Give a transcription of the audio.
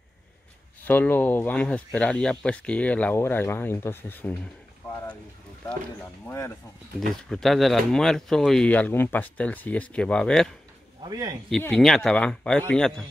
Solo vamos a esperar ya pues que llegue la hora, ¿va? Entonces, para disfrutar del almuerzo. Disfrutar del almuerzo y algún pastel si es que va a haber. Está bien. Y piñata, va. Va a haber piñata.